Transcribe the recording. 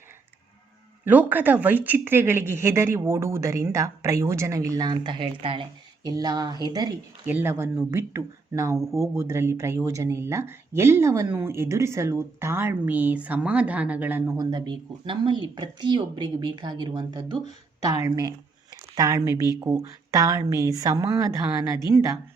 ಲೋಕದ ವೈಚಿತ್ರ್ಯಗಳಿಗೆ ಹೆದರಿ ಓಡುವುದರಿಂದ ಪ್ರಯೋಜನವಿಲ್ಲ ಅಂತ ಹೇಳ್ತಾಳೆ. ಎಲ್ಲ ಹೆದರಿ ಎಲ್ಲವನ್ನು ಬಿಟ್ಟು ನಾವು ಹೋಗುವುದರಲ್ಲಿ ಪ್ರಯೋಜನ ಇಲ್ಲ. ಎಲ್ಲವನ್ನು ಎದುರಿಸಲು ತಾಳ್ಮೆ, ಸಮಾಧಾನಗಳನ್ನು ಹೊಂದಬೇಕು. ನಮ್ಮಲ್ಲಿ ಪ್ರತಿಯೊಬ್ಬರಿಗೂ ಬೇಕಾಗಿರುವಂಥದ್ದು ತಾಳ್ಮೆ. ತಾಳ್ಮೆ ಬೇಕು. ತಾಳ್ಮೆ, ಸಮಾಧಾನದಿಂದ.